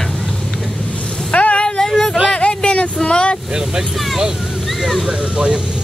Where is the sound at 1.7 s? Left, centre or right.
Centre.